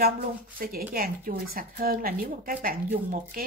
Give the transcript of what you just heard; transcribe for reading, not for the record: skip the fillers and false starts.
Luôn sẽ dễ dàng chùi sạch hơn là nếu mà các bạn dùng một cái.